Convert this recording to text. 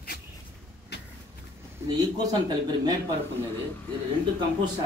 இந்த ஈகோசான் கழிப்பறை மேற்பரப்புங்க. இது ரெண்டு கம்போஸ்ட்.